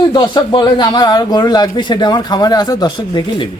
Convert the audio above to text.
দর্শক বলে যে আমার আরো গরু লাগবে, সেটা আমার খামারে আছে, দর্শক দেখে নেবে।